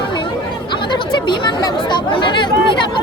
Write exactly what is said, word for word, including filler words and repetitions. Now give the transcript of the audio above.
আমাদের হচ্ছে বিমান ব্যবস্থা, ওনারা নিরাপদ।